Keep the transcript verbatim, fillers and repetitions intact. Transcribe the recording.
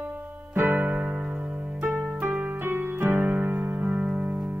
(no speech)